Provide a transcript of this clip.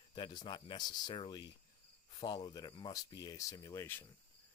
That does not necessarily follow that it must be a simulation.